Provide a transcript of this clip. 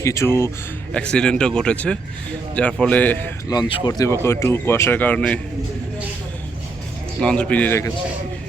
কিছু অ্যাক্সিডেন্টও ঘটেছে, যার ফলে লঞ্চ কর্তৃপক্ষ একটু কুয়াশার কারণে লঞ্চ ফিরিয়ে রেখেছে।